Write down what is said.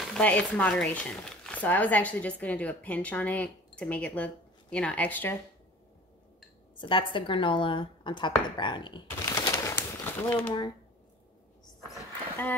But it's moderation. So I was actually just going to do a pinch on it to make it look, you know, extra. So that's the granola on top of the brownie. A little more.